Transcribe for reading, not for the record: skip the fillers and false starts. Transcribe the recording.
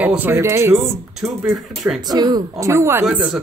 Oh, so I have two beer drinks. Two. Oh my goodness, a